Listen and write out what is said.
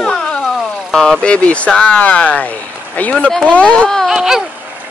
Oh, baby Sai. Are you in the pool? Hello.